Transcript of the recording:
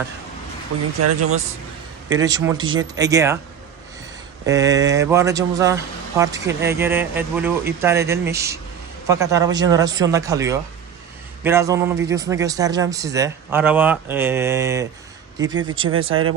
Bugünkü aracımız 1.3 Multijet Egea. Bu aracımıza Partikül EGR AdBlue iptal edilmiş. Fakat araba jenerasyonda kalıyor. Biraz onun videosunu göstereceğim size. Araba DPF içi vesaire.